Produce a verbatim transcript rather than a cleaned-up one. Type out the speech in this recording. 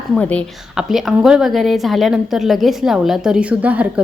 मध्ये आपली आंघोळ वगैरे झाल्यानंतर लगेच लावला तरीसुद्धा हरकत.